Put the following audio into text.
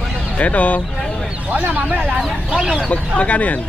Eto. Magkano yan?